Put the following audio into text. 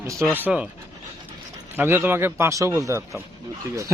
বুঝতে পারছো? আমি তো তোমাকে 500 বলতে পারতাম। ঠিক আছে।